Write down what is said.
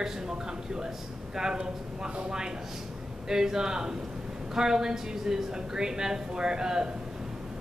Person will come to us. God will align us. There's Carl Lentz uses a great metaphor of